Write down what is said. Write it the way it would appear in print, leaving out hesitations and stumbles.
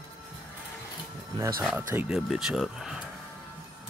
And that's how I take that bitch up.